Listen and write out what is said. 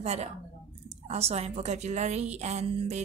Better. Also in vocabulary and.